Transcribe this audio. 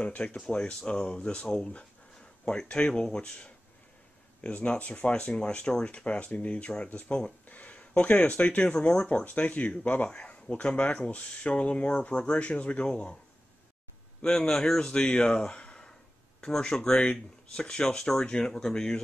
Going to take the place of this old white table, which is not sufficing my storage capacity needs right at this moment. Okay, stay tuned for more reports. Thank you. Bye-bye. We'll come back and we'll show a little more progression as we go along. Then here's the commercial grade 6-shelf storage unit we're going to be using.